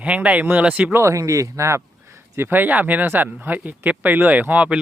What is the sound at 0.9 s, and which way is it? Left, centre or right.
Speech, right.